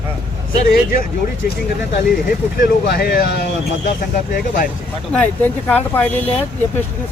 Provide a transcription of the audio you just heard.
Sir, हे जे जेवढी चेकिंग करण्यात आली, हे कुठले लोक आहे? मतदारसंघातले आहे का बाहेरचे? नाही, त्यांचे कार्ड पाहिलेले आहेत. FST.